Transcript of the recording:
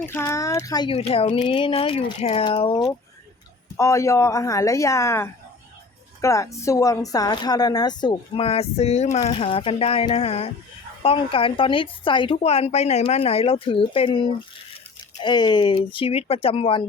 คะใครอยู่แถวนี้นะ อยู่แถวอย.อาหารและยา กระทรวงสาธารณสุขมาซื้อมาหากันได้นะคะ ป้องกันตอนนี้ใส่ทุกวันไปไหนมาไหนเราถือเป็น ชีวิตประจำวัน